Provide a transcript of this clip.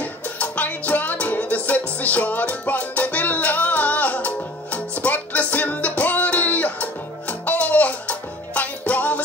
I draw near the sexy shorty pon the villa. Spotless in the party. Oh, I promise.